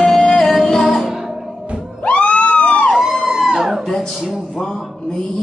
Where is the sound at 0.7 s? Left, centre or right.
Centre.